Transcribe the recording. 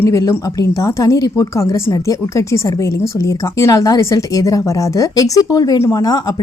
வெல்லும் அப்படின்னு தான் தனி ரிப்போர்ட் காங்கிரஸ் நடத்திய உட்கட்சி சர்வேலையும் சொல்லியிருக்கான். இதனால தான் ரிசல்ட் எதிராக வராது. எக்ஸிட் போல் வேண்டுமானா.